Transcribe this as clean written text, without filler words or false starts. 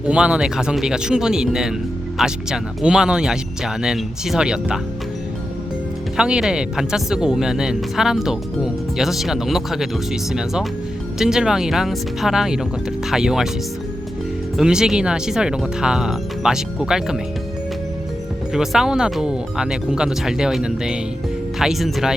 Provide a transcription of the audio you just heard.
5만 원의 가성비가 충분히 있는, 아쉽지 않아. 5만 원이 아쉽지 않은 시설이었다. 평일에 반차 쓰고 오면은 사람도 없고 6시간 넉넉하게 놀 수 있으면서 찜질방이랑 스파랑 이런 것들을 다 이용할 수 있어. 음식이나 시설 이런 거 다 맛있고 깔끔해. 그리고 사우나도 안에 공간도 잘 되어 있는데 다이슨 드라이.